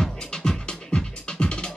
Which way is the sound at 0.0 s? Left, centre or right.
Centre.